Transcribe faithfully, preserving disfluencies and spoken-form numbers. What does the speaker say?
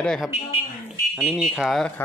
ด้วยครับ อันนี้มีขาขา